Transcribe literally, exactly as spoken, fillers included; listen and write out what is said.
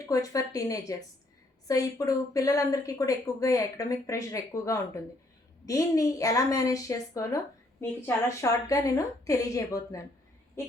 Coach for teenagers. So ఇప్పుడు పిల్లలందరికీ కూడా ఎక్కువగా అకాడమిక్ ప్రెషర్ ఎక్కువగా ఉంటుంది. దీన్ని ఎలా మేనేజ్ చేసుకోవాలో మీకు చాలా షార్ట్గా నేను తెలియజేయబోతున్నాను. ఈ.